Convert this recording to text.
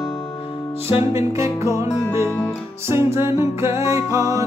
ฉันเป็นแค่คนหนึ่งซึ่งเธอนั้นเคยพอ